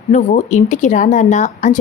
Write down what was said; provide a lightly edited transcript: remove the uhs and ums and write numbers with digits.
నువ్వు ఇంటికి రా నాన్న అని.